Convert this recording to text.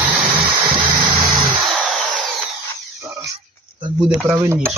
Зараз. Так буде правильніше.